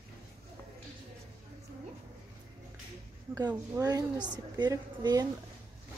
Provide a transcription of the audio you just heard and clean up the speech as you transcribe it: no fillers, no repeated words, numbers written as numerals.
Gavai nusipirkt vien.